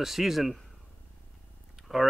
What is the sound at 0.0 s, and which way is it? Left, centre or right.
Speech, centre.